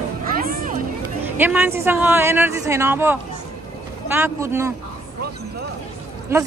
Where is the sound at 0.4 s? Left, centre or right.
Right.